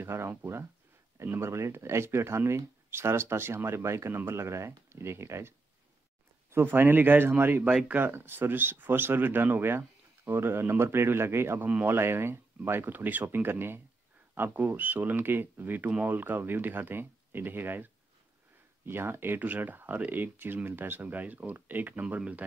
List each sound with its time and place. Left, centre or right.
0.0 s speech: right
6.5 s speech: right